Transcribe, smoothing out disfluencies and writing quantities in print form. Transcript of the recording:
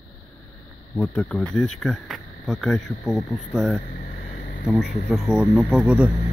Вот такая вот речка, пока еще полупустая, потому что уже холодно, но погода.